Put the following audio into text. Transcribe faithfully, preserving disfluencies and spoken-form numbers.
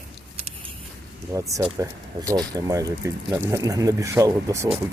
двадцяте жовтня майже під, на, на, на- набіжало до свого.